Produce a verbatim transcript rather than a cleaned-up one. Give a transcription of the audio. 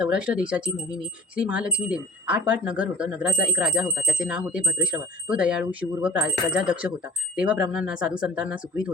सौराष्ट्र देशाची मोहिनी श्री महालक्ष्मी देवी. आटपाट नगर होतं. नगराचा एक राजा होता. त्याचे नाव होते भद्रश्रवा. तो दयाळू, शूर व प्रजादक्ष होता. देवा ब्राह्मणांना, साधू संतांना सुखवीत.